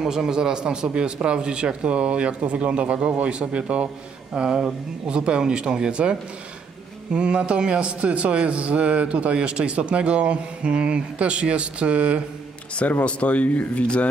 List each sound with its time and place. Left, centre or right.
0.0 s a man's voice: centre; by 12.2 s right
13.0 s speech: left